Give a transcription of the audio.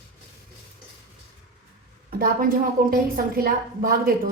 आता आपण जेव्हा कोणत्याही संख्येला भाग देतो.